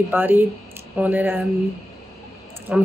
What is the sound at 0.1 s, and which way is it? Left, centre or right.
A woman's voice, centre.